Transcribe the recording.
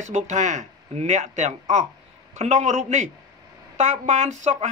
Facebook ថាអ្នកទាំងអស់ក្នុងរូបនេះតើបានសុខ។